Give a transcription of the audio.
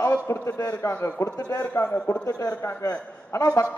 தாவத் கொடுத்துட்டே இருக்காங்க, கொடுத்துட்டே இருக்காங்க, கொடுத்துட்டே இருக்காங்க. ஆனா மக்கள்